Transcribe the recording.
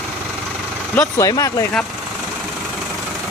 รถสวยมากเลยครับ